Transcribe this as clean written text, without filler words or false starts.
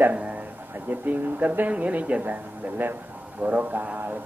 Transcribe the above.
Aŋɛ̈ɛ̈r acï tïŋ ke dhëŋ yen cï dhɛ̈ŋ de lëu, go rɔt kaal.